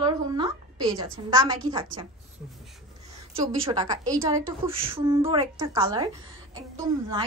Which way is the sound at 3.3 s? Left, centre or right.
Centre.